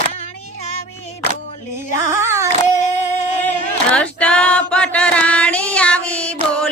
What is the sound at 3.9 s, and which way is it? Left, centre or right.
Female singing, centre.